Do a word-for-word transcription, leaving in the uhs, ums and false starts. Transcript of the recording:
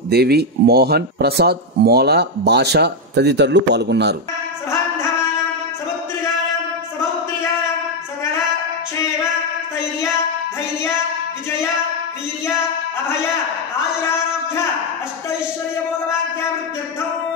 దేవి, మోహన్, ప్రసాద్, మోలా, బాషా తదితరులు పాల్గొన్నారు. సబాంధవానాం సముద్రిగానాం సభౌత్రిగానాం సకల క్షేమ స్థైర్య ధైర్య విజయ వీర్య అభయ ఆయురారోగ్య అష్టైశ్వర్య భోగభాగ్యావృద్ధ్యర్థం.